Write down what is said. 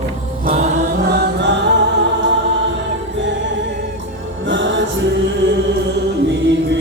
방황할 때 나 주님을.